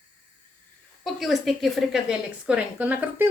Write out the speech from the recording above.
Поки ось такий фрикаделік скоренько накрутила.